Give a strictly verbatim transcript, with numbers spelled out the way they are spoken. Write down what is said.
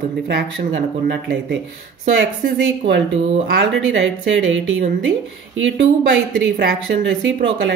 Fraction కనుక ఉన్నట్లయితే. So x is equal to already right side eighteen ఉంది. ఈ two by three fraction reciprocal.